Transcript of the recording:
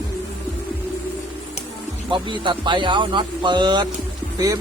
บ๊อบบี้ตัดไปเอาน็อตเปิดเฟรม